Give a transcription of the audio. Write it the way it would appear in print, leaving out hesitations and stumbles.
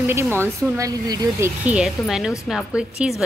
मेरी मानसून वाली वीडियो देखी है तो मैंने उसमें आपको एक चीज़